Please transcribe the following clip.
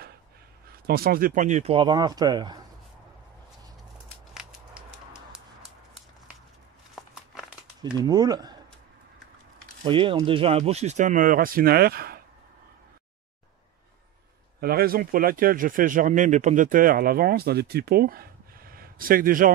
Dans le sens des poignées pour avoir un repère. Et des moules. Vous voyez, on a déjà un beau système racinaire. La raison pour laquelle je fais germer mes pommes de terre à l'avance dans des petits pots, c'est que déjà